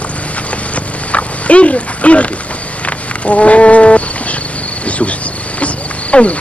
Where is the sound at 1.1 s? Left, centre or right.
Left.